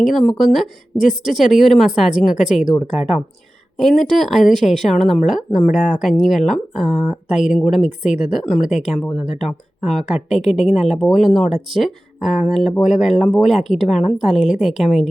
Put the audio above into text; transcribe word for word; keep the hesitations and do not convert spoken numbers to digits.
നമുക്കൊന്ന് ജസ്റ്റ് ചെറിയൊരു മസാജിങ് ഒക്കെ ചെയ്ത് കൊടുക്കാം കേട്ടോ. എന്നിട്ട് അതിന് ശേഷമാണ് നമ്മൾ നമ്മുടെ കഞ്ഞിവെള്ളം തൈരും കൂടെ മിക്സ് ചെയ്തത് നമ്മൾ തേക്കാൻ പോകുന്നത് കേട്ടോ. കട്ടയൊക്കെ ഉണ്ടെങ്കിൽ നല്ലപോലെ ഒന്ന് ഉടച്ച് നല്ലപോലെ വെള്ളം പോലെ ആക്കിയിട്ട് വേണം തലയിൽ തേക്കാൻ വേണ്ടി.